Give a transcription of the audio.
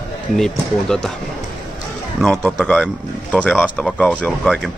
nippuun. No totta kai tosi haastava kausi ollut kaikin.